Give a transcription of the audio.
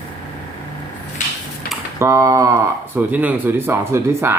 ก็สูตรที่ 1 สูตรที่ 2 สูตรที่